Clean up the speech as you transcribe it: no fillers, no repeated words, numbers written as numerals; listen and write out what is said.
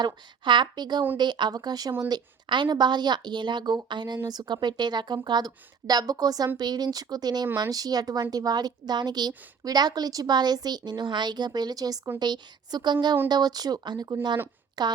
హ్యాపీగా ఉండే అవకాశం ఉంది. ఆయన భార్య ఎలాగో ఆయనను సుఖపెట్టే రకం కాదు. డబ్బు కోసం పీడించుకు తినే మనిషి. అటువంటి వాడి దానికి విడాకులిచ్చి పారేసి నిన్ను హాయిగా పెళ్లి చేసుకుంటే సుఖంగా ఉండవచ్చు అనుకున్నాను.